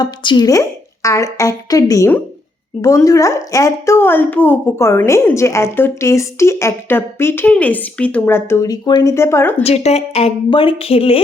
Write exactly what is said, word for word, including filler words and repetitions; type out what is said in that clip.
চিড়ে আর একটা ডিম। বন্ধুরা, এত অল্প উপকরণে যে এত টেস্টি একটা পিঠের রেসিপি তোমরা তৈরি করে নিতে পারো, যেটা একবার খেলে।